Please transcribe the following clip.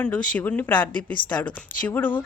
శివుణ్ణి ప్రార్థిస్తాడు. శివుడు.